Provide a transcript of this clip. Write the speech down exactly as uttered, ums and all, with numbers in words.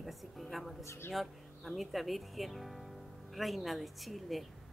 Así que digámosle, Señor, Mamita Virgen, Reina de Chile,